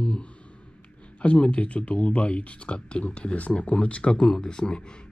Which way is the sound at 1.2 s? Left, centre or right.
Left.